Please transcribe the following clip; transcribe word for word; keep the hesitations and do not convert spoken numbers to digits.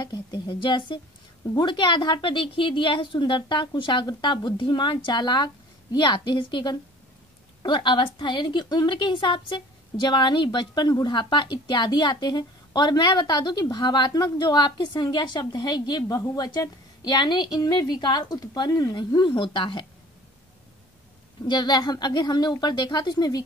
कहते हैं। जैसे गुण के आधार पर देखिए दिया है सुंदरता, कुशाग्रता, बुद्धिमान, चालाक, ये आते हैं इसके गण। और अवस्था यानी कि उम्र के हिसाब से जवानी, बचपन, बुढ़ापा इत्यादि आते हैं। और मैं बता दूं कि भावात्मक जो आपके संज्ञा शब्द है ये बहुवचन यानी इनमें विकार उत्पन्न नहीं होता है। जब हम अगर हमने ऊपर देखा तो इसमें।